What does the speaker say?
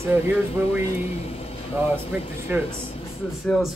So here's where we make the shirts. This is the sales.